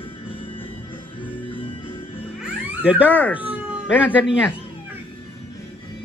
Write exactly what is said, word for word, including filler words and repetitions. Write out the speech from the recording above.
The Doors. Vénganse, niñas.